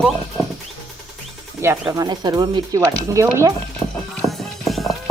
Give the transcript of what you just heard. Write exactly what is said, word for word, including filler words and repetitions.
याप्रमाणे सर्व मिरची वाटून घेऊया.